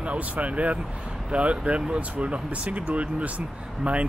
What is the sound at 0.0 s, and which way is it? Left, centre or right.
Speech, right.